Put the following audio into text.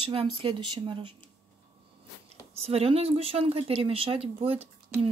Смешиваем следующее мороженое. С вареной сгущенкой перемешать будет немного.